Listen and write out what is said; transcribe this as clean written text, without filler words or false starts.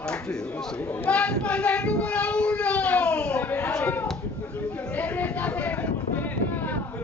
Batman è il numero 1!